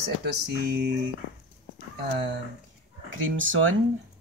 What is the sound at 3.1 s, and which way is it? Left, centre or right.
Speech, right.